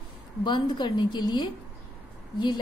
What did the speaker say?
बंद करने के लिए ये।